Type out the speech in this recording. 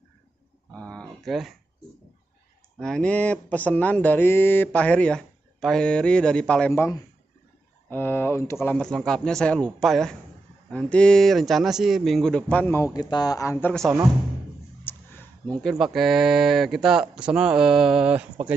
Nah, oke. Nah, ini pesanan dari Pak Heri ya. Pak Heri dari Palembang. Untuk alamat lengkapnya saya lupa ya. Nanti rencana sih minggu depan mau kita antar ke sono. Mungkin pakai kita ke sono pakai.